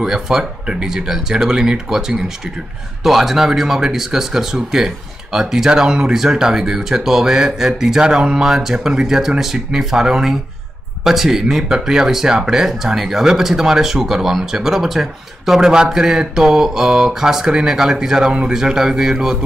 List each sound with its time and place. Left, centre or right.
0.0 s speech: centre